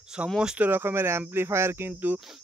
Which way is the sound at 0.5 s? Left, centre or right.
Right.